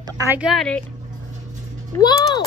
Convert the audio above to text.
I got it. Whoa!